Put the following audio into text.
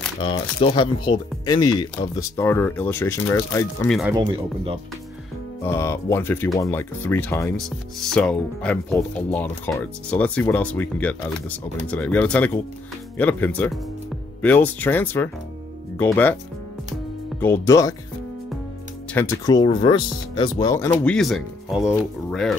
Still haven't pulled any of the starter illustration rares. I mean, I've only opened up 151 like 3 times, so I haven't pulled a lot of cards. So let's see what else we can get out of this opening today. We got a Tentacool, we got a Pinsir, Bill's Transfer, Golbat, Golduck, Tentacruel Reverse as well, and a Weezing Holo Rare.